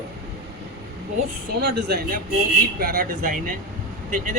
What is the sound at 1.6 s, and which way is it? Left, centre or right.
Speech, right.